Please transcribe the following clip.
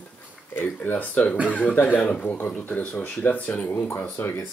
E la storia del comunismo italiano, pur con tutte le sue oscillazioni, comunque è una storia che